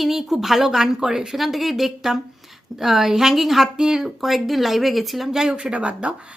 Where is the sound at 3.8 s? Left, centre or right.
Centre.